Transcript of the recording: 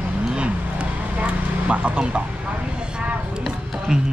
มาข้าวต้มต่อ